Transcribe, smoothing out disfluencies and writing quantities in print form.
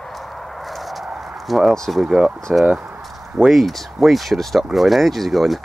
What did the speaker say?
What else have we got? Weeds. Weeds should have stopped growing ages ago in the